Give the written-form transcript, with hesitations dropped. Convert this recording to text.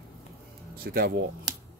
C'est à voir.